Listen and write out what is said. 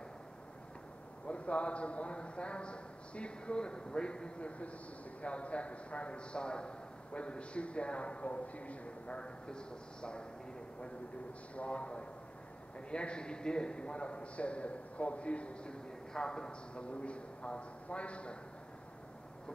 What if the odds are 1 in 1,000? Steve Koonin, the great nuclear physicist at Caltech, was trying to decide whether to shoot down cold fusion at an American Physical Society meeting, whether to do it strongly. And he did. He went up and said that cold fusion was due to the incompetence and delusion of Pons and Fleischmann.